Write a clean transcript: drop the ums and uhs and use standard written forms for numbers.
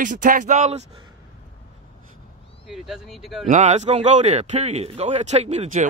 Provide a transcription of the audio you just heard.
Tax dollars? Dude, it doesn't need to go to Nah, it's gonna go there, period. Go ahead, take me to jail.